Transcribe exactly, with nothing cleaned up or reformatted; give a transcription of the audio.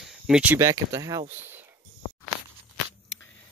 Meet you back at the house.